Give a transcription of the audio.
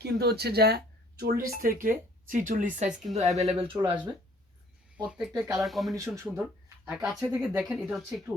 কিন্তু হচ্ছে যা 40 থেকে 46 সাইজ কিন্তু অ্যাভেলেবেল চলে আসবে। প্রত্যেকটা কালার কম্বিনেশন সুন্দর। আর কাছে থেকে দেখেন, এটা হচ্ছে একটু।